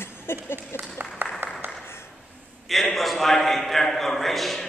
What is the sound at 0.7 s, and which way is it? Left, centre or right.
Applause, left.